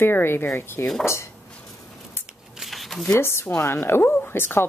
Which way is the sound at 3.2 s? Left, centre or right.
Left.